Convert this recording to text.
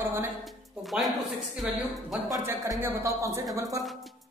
1 है, तो 0.26 की वैल्यू 1 पर चेक करेंगे, बताओ कौन से टेबल पर?